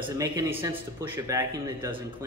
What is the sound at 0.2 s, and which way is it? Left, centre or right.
Speech, centre.